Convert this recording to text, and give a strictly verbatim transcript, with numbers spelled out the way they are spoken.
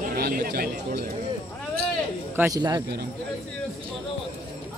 बच्चा छोड़ देगा। का चिल्ला। गरम।